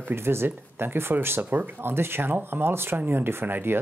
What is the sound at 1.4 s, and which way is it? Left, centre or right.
Speech, right.